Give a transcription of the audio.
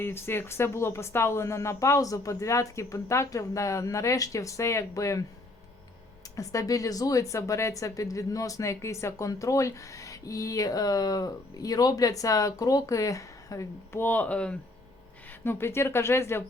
Як все було поставлено на паузу, по дев'ятки пентаклів нарешті все якби стабілізується, береться під відносний якийсь контроль і робляться кроки по. Ну, п'ятірка жезлів.